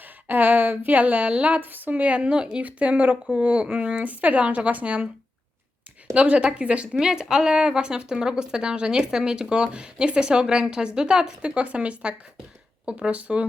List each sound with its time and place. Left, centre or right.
0.0 s speech: right
1.6 s a woman's voice: right
2.0 s speech: right
6.1 s a woman's voice: right